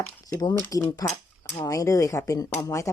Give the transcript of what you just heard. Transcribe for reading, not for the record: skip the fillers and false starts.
สิบ่มีกินผัดหอยเลยค่ะ เป็นอ่อมหอย